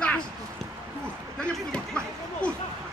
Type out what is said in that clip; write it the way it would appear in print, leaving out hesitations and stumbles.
Derrière pour moi. Ouais, pousse.